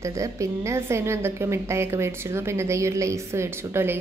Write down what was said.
പിന്നെ സെനു എന്തൊക്കെയോ മിഠായിയൊക്കെ മേടിച്ചിരുന്നു. പിന്നെ ദേ ഈ ഒരു ലേസ് മേടിച്ചു കേട്ടോ.